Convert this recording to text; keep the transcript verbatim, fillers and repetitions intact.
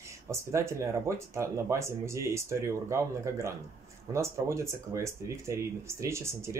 Воспитательная работа на базе Музея истории УрГАУ многогранна. У нас проводятся квесты, викторины, встречи с интересными.